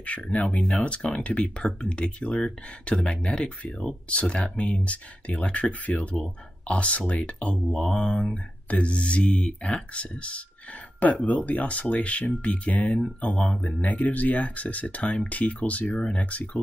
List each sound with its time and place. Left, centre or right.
0.0 s speech: left
7.5 s mantra: centre
8.6 s speech: left